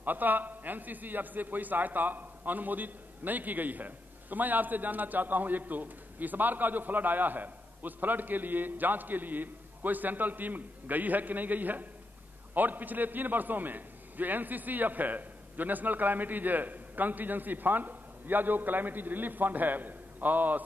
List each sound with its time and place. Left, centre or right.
0.0 s a man's voice: right